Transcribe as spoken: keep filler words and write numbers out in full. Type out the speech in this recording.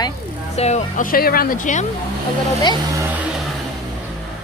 So I'll show you around the gym a little bit.